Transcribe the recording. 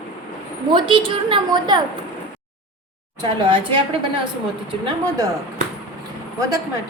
મોતીચૂરના મોદક. ચાલો, આજે આપણે બનાવશું મોતીચૂરના મોદક. મોદક માટે.